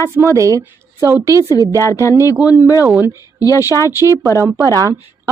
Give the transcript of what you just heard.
मध्ये 34 विद्यार्थ्यांनी गुण मिळवून यशाची परंपरा.